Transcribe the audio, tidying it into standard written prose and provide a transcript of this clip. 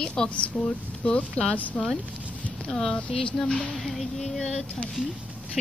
Oxford book class 1, page number है ये 33।